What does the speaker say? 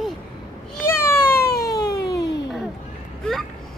Yay!